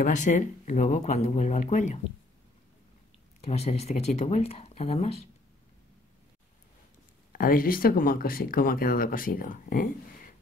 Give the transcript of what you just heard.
Va a ser luego cuando vuelva al cuello, que va a ser este cachito vuelta, nada más. ¿Habéis visto cómo ha quedado cosido? ¿Eh?